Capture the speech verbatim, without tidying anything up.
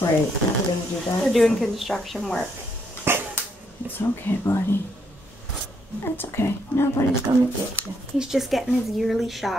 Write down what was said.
Right, now we're gonna do that. They're doing construction work. It's okay, buddy. It's okay. Nobody's gonna get you. He's just getting his yearly shot.